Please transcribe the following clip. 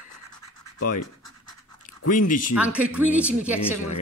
Poi 15. Anche il 15 mi piace.